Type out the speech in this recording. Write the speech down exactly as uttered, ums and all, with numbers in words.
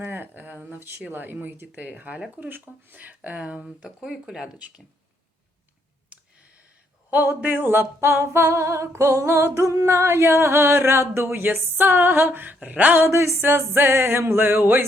Мене е, навчила і моїх дітей Галя Куришко е, такої колядочки. Ходила пава коло Дуная, радуєся, радуйся, земле, ой.